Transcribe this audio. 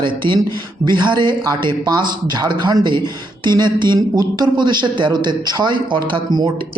3, বিহারে 8-এ 5, ঝাড়খণ্ডে 3-এ 3, উত্তরপ্রদেশে 13-তে 6, অর্থাৎ মোট।